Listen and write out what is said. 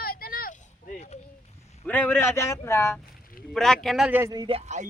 ఒరే ఒరే అది ఆగుతుందిరా. ఇప్పుడు ఆ కెండలు చేసింది ఇదే.